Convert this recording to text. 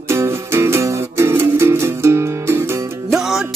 No.